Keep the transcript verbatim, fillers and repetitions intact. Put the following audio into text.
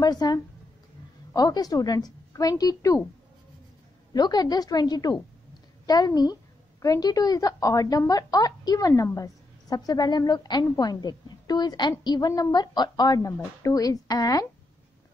Numbers हैं। Okay students, twenty two, look at this twenty two. Tell me, twenty two is the odd number or even numbers? सबसे पहले हम लोग and point देखते हैं। Two is an even number or odd number? Two is an.